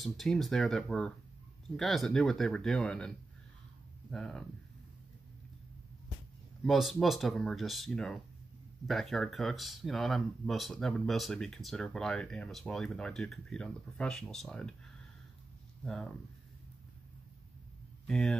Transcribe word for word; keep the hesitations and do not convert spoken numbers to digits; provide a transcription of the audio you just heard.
Some teams there that were some guys that knew what they were doing, and um, most most of them are just, you know, backyard cooks, you know, and I'm mostly, that would mostly be considered what I am as well, even though I do compete on the professional side. Um, and.